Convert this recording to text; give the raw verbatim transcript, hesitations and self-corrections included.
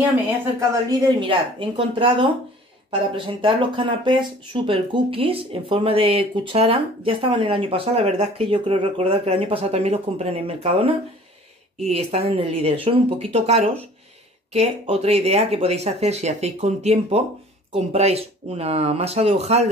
Me he acercado al Lidl y mirad, he encontrado para presentar los canapés super cookies en forma de cuchara. Ya estaban el año pasado, la verdad es que yo creo recordar que el año pasado también los compré en el Mercadona y están en el Lidl. Son un poquito caros, que otra idea que podéis hacer si hacéis con tiempo, compráis una masa de hojaldre.